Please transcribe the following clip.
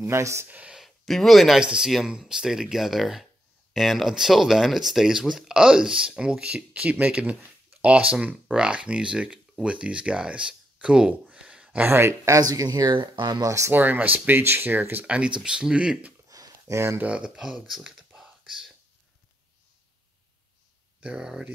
Be really nice to see them stay together. And until then, it stays with us. And we'll keep making awesome rock music with these guys. Cool. All right. As you can hear, I'm slurring my speech here because I need some sleep. And the pugs, look at the pugs. They're already